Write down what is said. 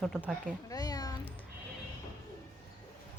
ছোট থাকে।